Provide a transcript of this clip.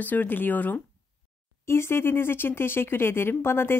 Özür diliyorum. İzlediğiniz için teşekkür ederim. Bana